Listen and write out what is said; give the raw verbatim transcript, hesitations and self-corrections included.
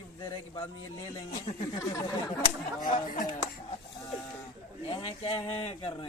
दे रहे हैं कि बाद में ये ले लेंगे। और आ, यहाँ क्या है कर रहे हैं।